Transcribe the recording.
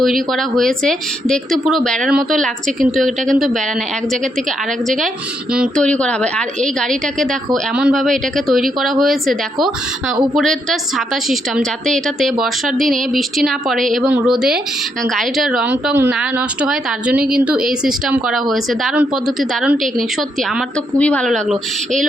তৈরি করা হয়েছে। দেখতে পুরো বেড়ার মতো লাগছে, কিন্তু এটা কিন্তু বেড়া নয়, এক জায়গা থেকে আরেক জায়গায় তৈরি করা হবে। আর এই গাড়িটাকে দেখো, এমনভাবে এটাকে তৈরি করা হয়েছে, দেখো উপরেরটা ছাতা সিস্টেম, যাতে এটাতে বর্ষার দিনে বৃষ্টি না পড়ে এবং রোদে গাড়িটার রং টং না নষ্ট হয়, তার জন্যই কিন্তু এই সিস্টেম করা হয়েছে। দারুণ পদ্ধতি, দারুণ টেকনিক, সত্যি আমার তো খুবই ভালো লাগলো। এই।